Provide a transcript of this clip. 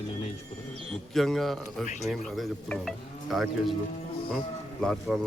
నిర్ణయించుకున్నారు? ముఖ్యంగా నేను అదే చెప్తున్నాను, ప్యాకేజీలు, ప్లాట్ఫామ్.